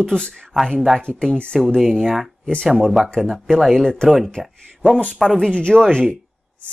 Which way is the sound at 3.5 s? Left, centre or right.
Centre.